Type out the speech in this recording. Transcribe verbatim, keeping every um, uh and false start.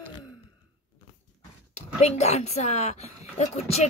Venganza. Escuché.